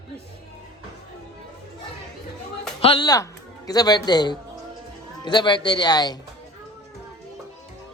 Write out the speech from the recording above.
Hala! Kita birthday. Kita birthday di ay.